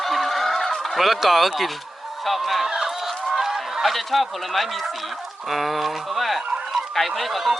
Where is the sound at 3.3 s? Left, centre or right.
Centre.